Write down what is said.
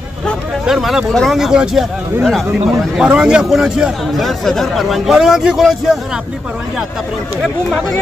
Sir, मला बोला. परवानगी कोणाची आहे? परवानगी कोणाची आहे? सर, सदर परवानगी परवानगी कोणाची आहे? सर, आपली परवानगी आतापर्यंत.